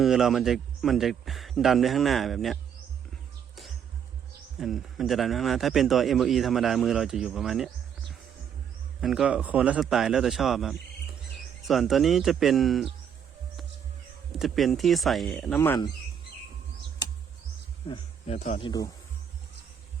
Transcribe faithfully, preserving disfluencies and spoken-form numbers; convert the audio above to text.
มือเรามันจะมันจะดันไปข้างหน้าแบบเนี้ย มันมันจะดันไปข้างหน้า ถ้าเป็นตัว MOE ธรรมดามือเราจะอยู่ประมาณเนี้ย มันก็คนละสไตล์แล้วแต่ชอบครับ ส่วนตัวนี้จะเป็น จะเป็นที่ใส่น้ำมัน อ่ะเดี๋ยวถอดให้ดู